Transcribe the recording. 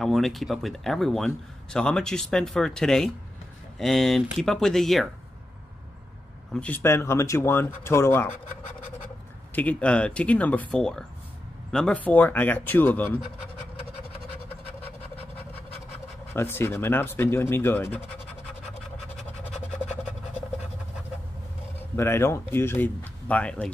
I want to keep up with everyone. So how much you spent for today, and keep up with the year. How much you spent, how much you won, total out. Ticket number 4. Number 4, I got 2 of them. Let's see, the Monop's been doing me good. But I don't usually buy it like